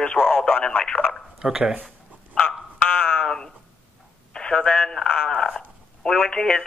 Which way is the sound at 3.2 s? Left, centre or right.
Centre.